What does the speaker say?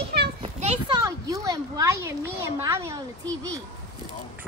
House, they saw you and Brian, me and Mommy on the TV.